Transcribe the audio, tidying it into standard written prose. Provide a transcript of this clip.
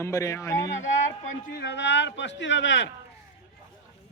Number आहे आणि 5000, 25,000, 35,000.